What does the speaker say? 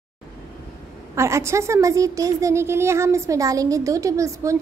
और अच्छा सा मज़ीद टेस्ट देने के लिए हम इसमें डालेंगे 2 टेबलस्पून।